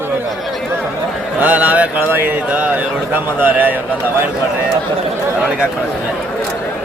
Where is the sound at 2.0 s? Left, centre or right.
Right.